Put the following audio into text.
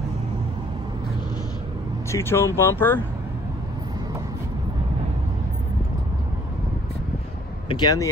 Two-tone bumper. Again, the